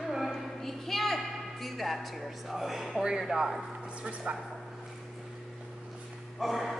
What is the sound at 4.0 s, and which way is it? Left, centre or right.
Speech, right.